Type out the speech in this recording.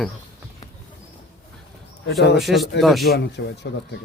এটা সর্বশেষ 10। জোয়ান হচ্ছে ভাই, 6 দাঁত থেকে।